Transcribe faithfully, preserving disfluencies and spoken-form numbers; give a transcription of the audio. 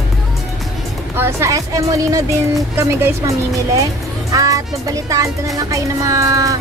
O, sa S M Molino din kami guys mamimili. At babalitaan ko na lang kayo ng mga